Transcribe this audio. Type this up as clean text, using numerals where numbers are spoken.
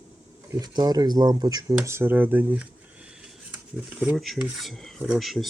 Ліхтарик з лампочкою всередині. Відкручується. Хороший.